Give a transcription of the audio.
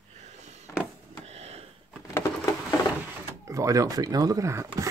But I don't think, no, look at that.